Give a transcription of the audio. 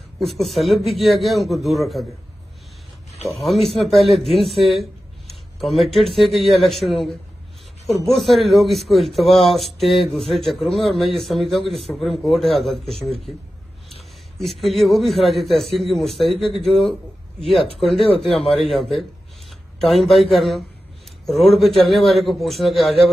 उसको सलब भी किया गया, उनको दूर रखा गया। तो हम इसमें पहले दिन से कमिटेड थे कि ये इलेक्शन होंगे और बहुत सारे लोग इसको इल्तवा, स्टे, दूसरे चक्करों में, और मैं ये समझता हूँ कि जो सुप्रीम कोर्ट है आज़ाद कश्मीर की, इसके लिए वो भी खराज तहसीन की मुस्तहिक है कि जो ये हथकंडे होते हैं हमारे यहाँ पे, टाइम बाई करना, रोड पे चलने वाले को पूछना कि आजा।